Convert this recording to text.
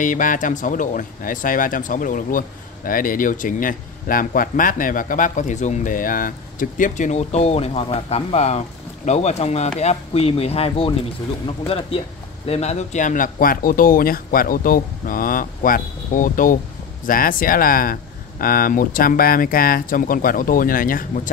360 độ này. Đấy, xoay 360 độ được luôn. Đấy, để điều chỉnh này, làm quạt mát này, và các bác có thể dùng để trực tiếp trên ô tô này, hoặc là cắm vào đấu vào trong cái ắc quy 12V để mình sử dụng, nó cũng rất là tiện. Lên mã giúp cho em là quạt ô tô nhá, quạt ô tô. Đó, quạt ô tô. Giá sẽ là 130k cho một con quạt ô tô như này nhá.